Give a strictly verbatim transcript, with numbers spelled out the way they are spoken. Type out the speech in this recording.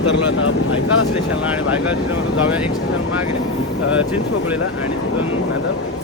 उतरलो आता भायखळा स्टेशनला आणि भायखळा स्टेशनवरून जाऊया एक स्टेशन मागे अ, चिंचपोकळीला आणि तिथून नंतर.